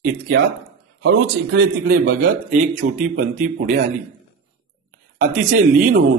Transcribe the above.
इतक्यात हळूच इकडे तिकडे बघत एक छोटी पंती पुढे आली. अतिशय लीन होऊन.